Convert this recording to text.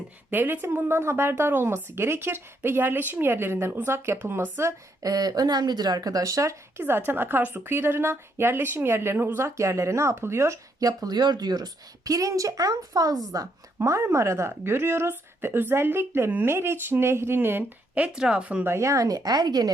Devletin bundan haberdar olması gerekir ve yerleşim yerlerinden uzak yapılması önemlidir arkadaşlar. Ki zaten akarsu kıyılarına, yerleşim yerlerine uzak yerlere ne yapılıyor? Yapılıyor diyoruz. Pirinci en fazla Marmara'da görüyoruz ve özellikle Meriç Nehri'nin etrafında, yani Ergene